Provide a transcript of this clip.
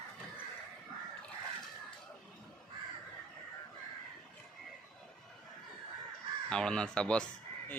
அவ்வளோதான், சபாஸ்.